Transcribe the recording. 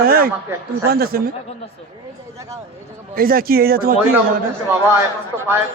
এই তুমি কোন যাচ্ছ? এই যা কি, এই যা তোমার কি এই জায়গাটা? বাবা এখন তো পায়ে।